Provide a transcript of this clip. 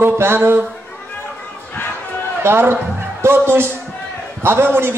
Europeană, dar totuși avem un